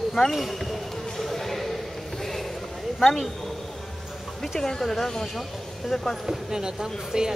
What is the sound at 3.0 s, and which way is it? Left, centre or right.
Speech, centre.